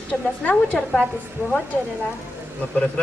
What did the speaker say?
Щоб наснагу черпати з твого джерела. На перехресті.